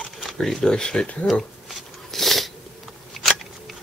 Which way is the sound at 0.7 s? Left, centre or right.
Left.